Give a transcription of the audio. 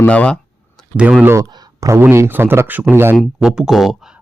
ఉన్నావా? దేవునిలో ప్రభుని సొంత రక్షకునిగా ఒప్పుకో.